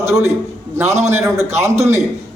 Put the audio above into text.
జ్ఞానం అనేటువంటి కాంతుల్ని.